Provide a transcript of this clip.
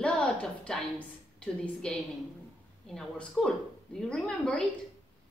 Lot of times to this game in our school. Do you remember it?